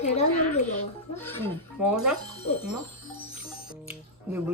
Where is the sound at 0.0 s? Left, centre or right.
Centre.